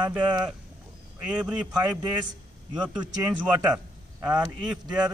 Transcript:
And every 5 days you have to change water, and if there